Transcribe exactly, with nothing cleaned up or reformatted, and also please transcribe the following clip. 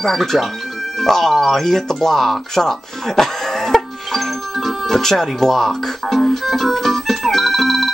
Back at ya. Oh, he hit the block. Shut up. The chatty block.